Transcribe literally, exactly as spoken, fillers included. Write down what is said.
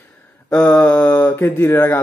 Uh, che dire ragazzi.